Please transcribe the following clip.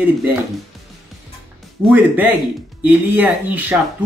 Airbag. O airbag, ele ia inchar